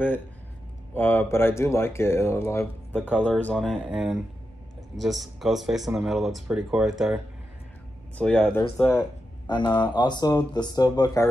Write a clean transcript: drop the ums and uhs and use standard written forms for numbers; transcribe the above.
It, but I do like it. I love the colors on it, and just Ghostface in the middle looks pretty cool right there. So yeah, there's that. And also the steelbook, I